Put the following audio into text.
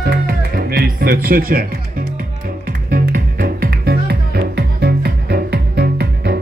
Miejsce trzecie.